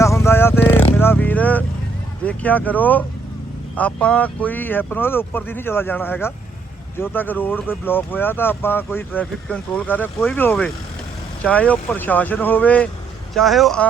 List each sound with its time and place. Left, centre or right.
0.0 s vehicle: centre
2.2 s speech: centre